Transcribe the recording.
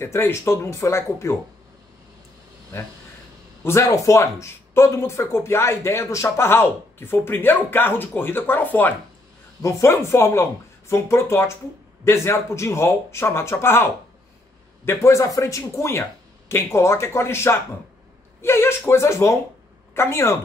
Todo mundo foi lá e copiou. Né? Os aerofólios, todo mundo foi copiar a ideia do Chaparral, que foi o primeiro carro de corrida com aerofólio. Não foi um Fórmula 1, foi um protótipo desenhado por Jim Hall, chamado Chaparral. Depois a frente em cunha, quem coloca é Colin Chapman. E aí as coisas vão caminhando.